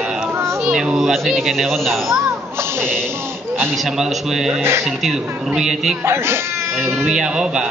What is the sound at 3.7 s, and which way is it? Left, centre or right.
Speech, centre.